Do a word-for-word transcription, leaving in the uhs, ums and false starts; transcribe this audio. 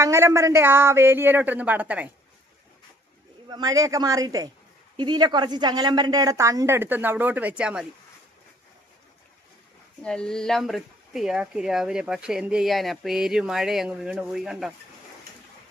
ചങ്ങലമ്പരന്റെ ആ വേലിയിലോട്ടൊന്ന് പടത്തണേ, മഴയൊക്കെ മാറിയിട്ടേ. ഇതിലെ കുറച്ച് ചങ്ങലമ്പരണ്ടയുടെ തണ്ടെടുത്തൊന്ന് അവിടോട്ട് വെച്ചാൽ മതി. എല്ലാം വൃത്തിയാക്കി രാവിലെ. പക്ഷെ എന്ത് ചെയ്യാനാ, പേര് മഴ അങ്ങ് വീണ് പോയി കണ്ടോ.